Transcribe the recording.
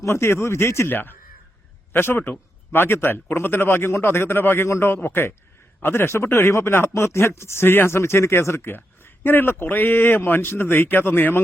ആത്മഹത്യ ചെയ്തത് വിജയിച്ചില്ല, രക്ഷപ്പെട്ടു ഭാഗ്യത്താൽ, കുടുംബത്തിന്റെ ഭാഗ്യം കൊണ്ടോ അദ്ദേഹത്തിന്റെ ഭാഗ്യം കൊണ്ടോ ഒക്കെ. അത് രക്ഷപ്പെട്ട് കഴിയുമ്പോൾ പിന്നെ ആത്മഹത്യ ചെയ്യാൻ ശ്രമിച്ചതിന് കേസെടുക്കുക. ഇങ്ങനെയുള്ള കുറേ മനുഷ്യന്റെ ദഹിക്കാത്ത നിയമങ്ങൾ.